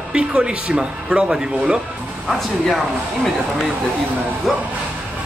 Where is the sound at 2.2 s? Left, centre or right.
Centre.